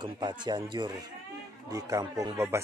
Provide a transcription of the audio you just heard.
Gempa Cianjur di Kampung Babas.